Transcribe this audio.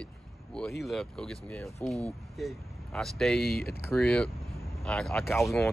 Well, he left to go get some damn food. Okay. I stayed at the crib. I was going.